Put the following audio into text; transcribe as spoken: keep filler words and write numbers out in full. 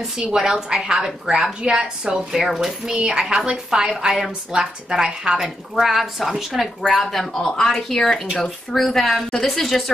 See what else I haven't grabbed yet, so bear with me. I have like five items left that I haven't grabbed, so I'm just gonna grab them all out of here and go through them. So this is just a